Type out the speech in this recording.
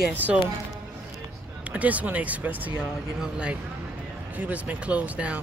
Yeah, so I just want to express to y'all, you know, like Cuba's been closed down.